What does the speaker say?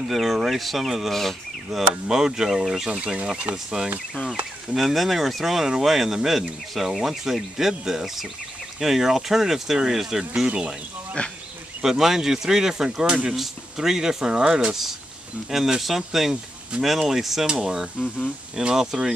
To erase some of the mojo or something off this thing. And then they were throwing it away in the midden. So once they did this, you know, your alternative theory is they're doodling. But mind you, three different gorgets, three different artists, and there's something mentally similar in all three.